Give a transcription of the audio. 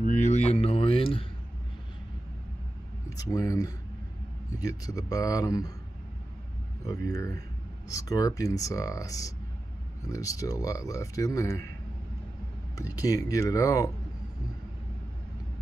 Really annoying, it's when you get to the bottom of your scorpion sauce and there's still a lot left in there, but you can't get it out.